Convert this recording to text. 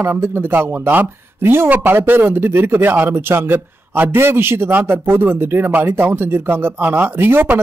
நடந்துக்கினதுக்காகவும் தான் ரியோவை பல பேர் வந்துட்டு வெறுக்கவே ஆரம்பிச்சாங்க. அதே விஷயத்தை தான் தற்போது வந்துட்டு நம்ம அனிதாவும் செஞ்சிருக்காங்க. ஆனா ரியோ பண்ண